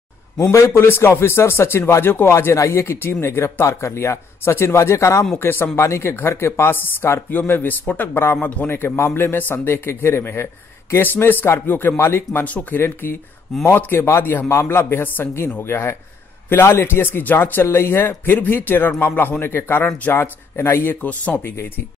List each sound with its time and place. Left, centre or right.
0.4 s speech: left
0.7 s a man's voice: left
5.3 s a man's voice: left